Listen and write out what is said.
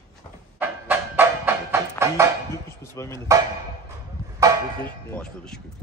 Wie glücklich bist du bei mir in der Firma? Wirklich? Boah, ich bin richtig glücklich.